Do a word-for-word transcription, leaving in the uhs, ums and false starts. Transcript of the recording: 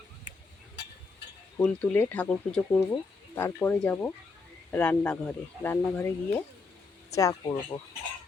ফুল তুলে ঠাকুর পুজো করব, তারপরে যাব রান্নাঘরে। রান্নাঘরে গিয়ে চা করব।